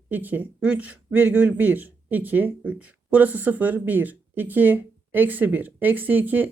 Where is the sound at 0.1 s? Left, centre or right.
Right.